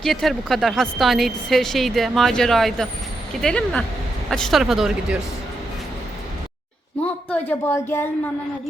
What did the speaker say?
Yeter bu kadar hastaneydi, şeydi, maceraydı. Gidelim mi? Hadi şu tarafa doğru gidiyoruz. Ne yaptı acaba? Geldim hemen hadi.